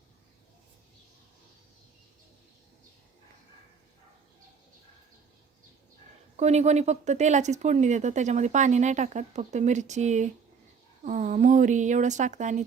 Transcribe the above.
कोणी कोणी फक्त तेलाचीच फोडणी देतं, त्याच्यामध्ये पाणी नाही टाकत, फक्त मिरची, मोहरी एवढंच टाकतं आणि.